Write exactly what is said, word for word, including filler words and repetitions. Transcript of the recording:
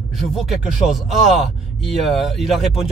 Je vaux quelque chose. Ah, il, euh, il a répondu.